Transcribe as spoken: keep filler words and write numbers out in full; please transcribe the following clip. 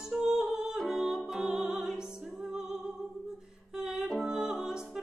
Απαλσεών.